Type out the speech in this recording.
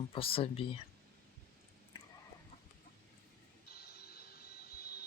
По собі.